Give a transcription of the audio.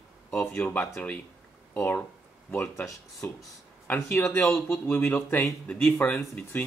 of your battery or voltage source. And here at the output we will obtain the difference between